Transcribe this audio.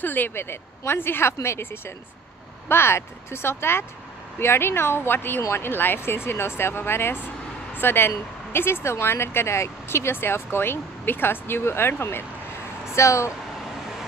To live with it once you have made decisions. But to solve that, we already know what do you want in life since you know self-awareness. So then this is the one that's gonna keep yourself going because you will earn from it. So.